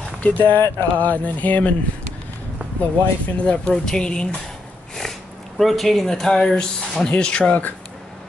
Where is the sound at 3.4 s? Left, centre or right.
Left.